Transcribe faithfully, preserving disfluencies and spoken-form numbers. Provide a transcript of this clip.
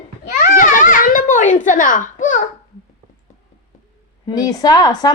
Yasaklandı bu oyun sana. Bu. Nisa sen.